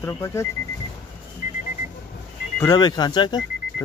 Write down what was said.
Paket. Пробег qancha, aka?